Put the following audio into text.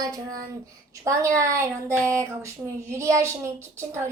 저런 주방이나 이런 데 가보시면 유리하시는 키친타올.